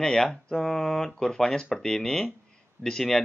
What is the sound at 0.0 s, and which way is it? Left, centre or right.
Speech, centre.